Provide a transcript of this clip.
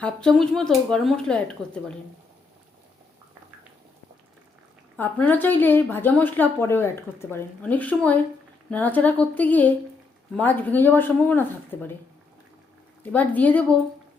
Half চামচ মতো গরম মশলা অ্যাড করতে পারেন। আপনারা চাইলে ভাজা মশলা পরেও অ্যাড করতে পারেন। অনেক সময় নাড়াচাড়া করতে গিয়ে মাছ ভেঙে যাওয়ার সম্ভাবনা থাকতে পারে। এবার দিয়ে দেব।